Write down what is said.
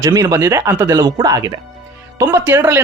ಜಮೀನು ಬಂದಿದೆ, ಅಂಥದ್ದೆಲ್ಲವೂ ಕೂಡ ಆಗಿದೆ. 92ರಲ್ಲಿ.